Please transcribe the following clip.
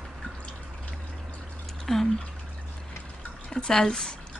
It says,